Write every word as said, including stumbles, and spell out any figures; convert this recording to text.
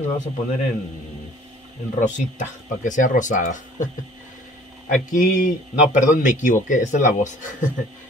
Lo vamos a poner en, en rosita, para que sea rosada. Aquí, no, perdón, me equivoqué, esta es la voz.